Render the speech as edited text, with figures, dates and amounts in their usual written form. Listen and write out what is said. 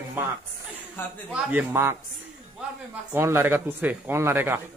Mask, ये mask कौन लड़ेगा तुझसे, कौन लड़ेगा?